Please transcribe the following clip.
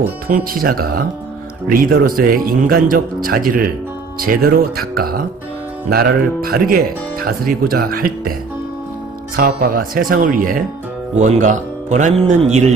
통치자가 리더로서의 인간적 자질을 제대로 닦아 나라를 바르게 다스리고자 할 때 사업가가 세상을 위해 무언가 보람있는 일을